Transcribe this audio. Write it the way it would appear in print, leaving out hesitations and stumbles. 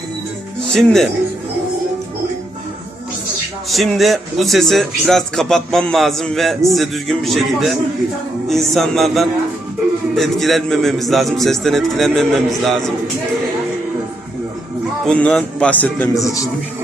Şimdi bu sesi biraz kapatmam lazım ve size düzgün bir şekilde insanlardan etkilenmememiz lazım. Sesten etkilenmememiz lazım. Bundan bahsetmemiz için.